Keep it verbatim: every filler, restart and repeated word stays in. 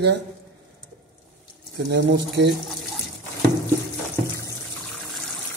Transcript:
Tenemos que